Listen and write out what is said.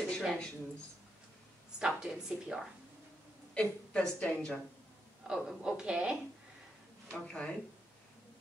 Situations. Stop doing CPR. If there's danger. Oh, okay. Okay.